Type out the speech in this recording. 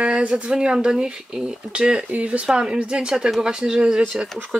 Zadzwoniłam do nich i wysłałam im zdjęcia tego właśnie, że jest, wiecie, tak uszkodzone.